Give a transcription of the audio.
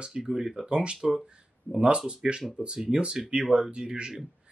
Говорит о том, что у нас успешно подсоединился BYOD режим.